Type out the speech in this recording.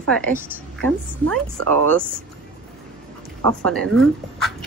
Fall echt ganz nice aus. Auch von innen.